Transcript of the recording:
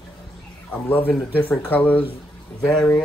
I'm loving the different colors variant.